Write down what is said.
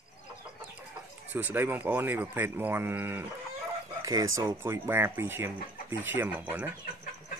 សួស្តីបងប្អូននេះប្រភេទមាន់ ខេសូគុយបាពីរឈាមពីរឈាមបងប្អូនណា។